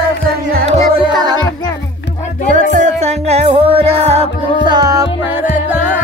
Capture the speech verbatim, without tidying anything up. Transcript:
सत्संग हो रहा पूता पर।